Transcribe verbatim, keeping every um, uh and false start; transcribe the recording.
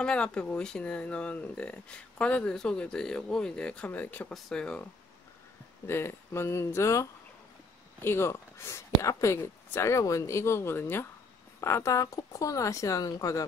카메라 앞에 보이시는 이런 이제 과자들 소개해드리려고 이제 카메라 켜봤어요. 네, 먼저 이거 이 앞에 잘려 보이는 이거거든요. 빠다 코코넛이라는 과자.